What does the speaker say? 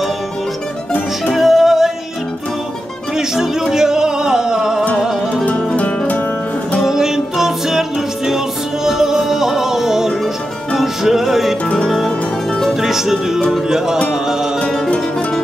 Olhos, um jeito triste de olhar. O entorcer dos teus olhos, um jeito triste de olhar.